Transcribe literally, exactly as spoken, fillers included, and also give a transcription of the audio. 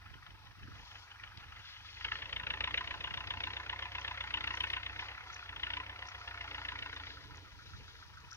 (no speech)